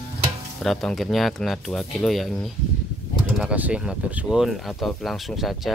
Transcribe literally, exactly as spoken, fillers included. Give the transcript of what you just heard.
Berat ongkirnya kena dua kilo ya ini. Terima kasih, matur suwun, atau langsung saja.